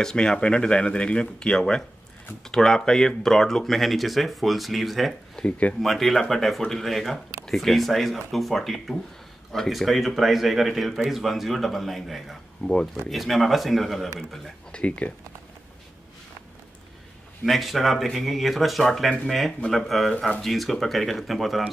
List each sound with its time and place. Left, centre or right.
0.0 s speech: centre
5.4 s speech: centre
5.8 s speech: centre
12.6 s speech: left
13.1 s speech: centre
14.7 s speech: left
17.5 s speech: centre